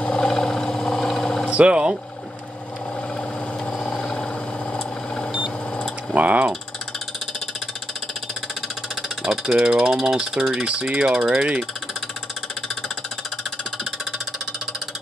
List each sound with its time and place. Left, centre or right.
0.0 s a sound: left
1.5 s speech: right
3.9 s vehicle: left
6.1 s mechanisms: right
9.2 s speech: centre
10.5 s speech: right